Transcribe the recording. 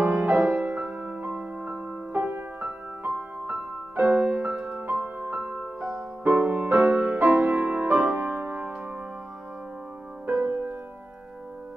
(no speech)